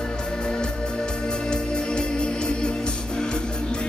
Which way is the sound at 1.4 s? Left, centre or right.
Left.